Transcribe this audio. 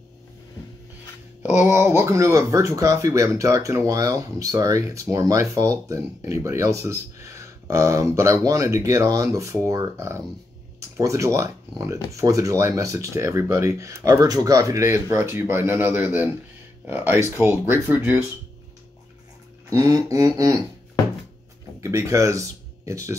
Hello all, welcome to a virtual coffee. We haven't talked in a while. I'm sorry, it's more my fault than anybody else's. But I wanted to get on before 4th of July. I wanted 4th of July message to everybody. Our virtual coffee today is brought to you by none other than ice cold grapefruit juice. Because it's just